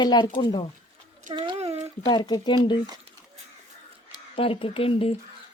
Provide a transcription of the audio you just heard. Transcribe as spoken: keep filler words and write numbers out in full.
എല്ലാവർക്കും ഉണ്ടോ? ഇപ്പം ആർക്കൊക്കെ ഉണ്ട്? ഇപ്പം ആർക്കൊക്കെ ഉണ്ട്?